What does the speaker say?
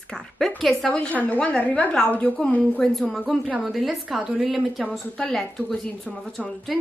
Scarpe. Che stavo dicendo, quando arriva Claudio comunque insomma compriamo delle scatole e le mettiamo sotto al letto, così insomma facciamo tutto.